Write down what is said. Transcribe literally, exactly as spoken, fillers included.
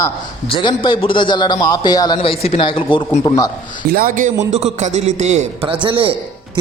జగన్పై బురద జల్లడం ఆపేయాలని వైసీపీ నాయకులు కోరుకుంటున్నారు. ఇలాగే ముందుకు కదిలితే ప్రజలే.